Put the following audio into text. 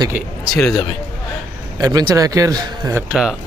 থেকে ছেড়ে যাবে। অ্যাডভেঞ্চার একের একটা।